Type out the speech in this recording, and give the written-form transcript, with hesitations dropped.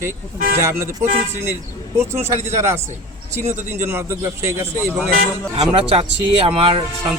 যা আপনাদের প্রথম শ্রেণীর প্রথম সারিতে যারা আছে চিহ্নিত তিনজন মাদক ব্যবসায়ী আছে এবং আমরা চাচ্ছি আমার।